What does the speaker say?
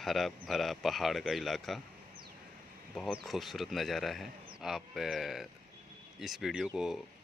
हरा भरा पहाड़ का इलाका, बहुत खूबसूरत नज़ारा है। आप इस वीडियो को।